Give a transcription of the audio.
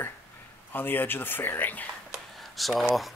on the edge of the fairing. So